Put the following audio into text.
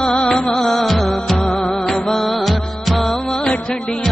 मावां मावां ठंडियां।